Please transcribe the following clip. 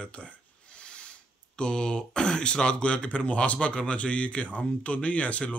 रहता है। तो इस रात गोया कि फिर मुहासबा करना चाहिए कि हम तो नहीं ऐसे लोग।